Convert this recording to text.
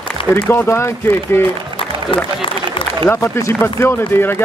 E ricordo anche che la partecipazione dei ragazzi.